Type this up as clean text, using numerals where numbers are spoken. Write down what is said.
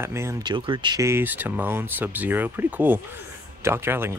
Batman, Joker Chase, Timon, Sub-Zero. Pretty cool. Dr. Alan.